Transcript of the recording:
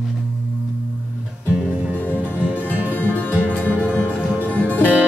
(no speech)